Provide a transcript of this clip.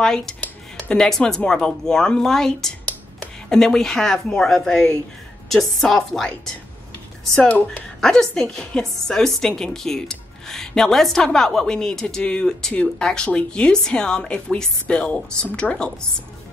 Light. The next one's more of a warm light. And then we have more of a just soft light. So I just think he is so stinking cute. Now let's talk about what we need to do to actually use him if we spill some drills.